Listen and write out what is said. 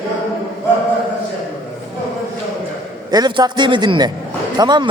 Elif taktiğimi dinle. Tamam mı?